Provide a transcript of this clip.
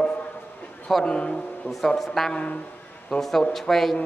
ហ៊ុនគ្រូសូត្រស្ដាំគ្រូសូត្រឆ្វេង។